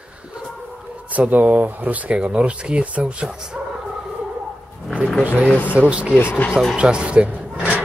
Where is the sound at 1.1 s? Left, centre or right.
Right.